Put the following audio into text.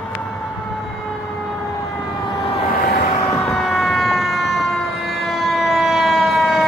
(no speech)